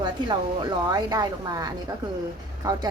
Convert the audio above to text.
ที่เราร้อยได้ลงมา อันนี้ก็คือเขาจะ